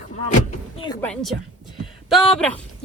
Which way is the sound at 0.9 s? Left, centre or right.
Centre.